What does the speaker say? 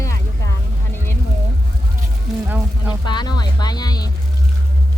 นื้ออยู่กลาง อันนี้เอ็นหมู เอา อันนี้ปลาน้อย ปลาใหญ่